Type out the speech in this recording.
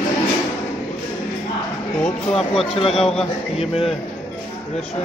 तो hope so आपको अच्छा लगा होगा ये मेरे रेस्टोरेंट।